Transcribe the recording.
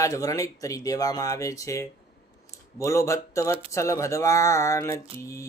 જ વર્ણિત કરી દેવામાં આવે છે. બોલો ભક્ત વત્સલ ભગવાન કી.